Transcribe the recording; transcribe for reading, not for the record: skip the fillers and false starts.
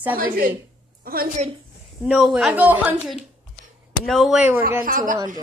70. 100. 100. No way. I go 100. No way we're getting to 100.